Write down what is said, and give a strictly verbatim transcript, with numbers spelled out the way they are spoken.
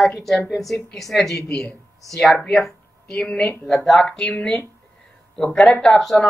की चैंपियनशिप किसने जीती है? सीआरपीएफ टीम ने, लद्दाख टीम ने। तो करेक्ट ऑप्शन।